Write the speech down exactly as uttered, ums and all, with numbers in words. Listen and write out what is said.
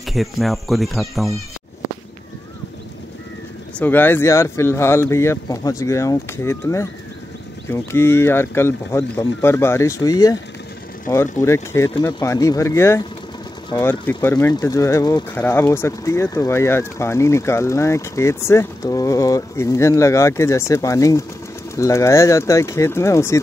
खेत में आपको दिखाता हूँ। सो गाइस यार फ़िलहाल भैया पहुंच गया हूँ खेत में, क्योंकि यार कल बहुत बम्पर बारिश हुई है और पूरे खेत में पानी भर गया है और पिपरमेंट जो है वो ख़राब हो सकती है। तो भाई आज पानी निकालना है खेत से, तो इंजन लगा के जैसे पानी लगाया जाता है खेत में उसी।